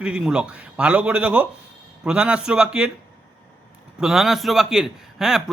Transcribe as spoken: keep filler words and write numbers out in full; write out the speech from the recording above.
স্বীকৃতিমূলক। ভালো করে দেখো, প্রধান আশ্রয় বাক্যের প্রধান আশ্রয় বাক্যের হ্যাঁ।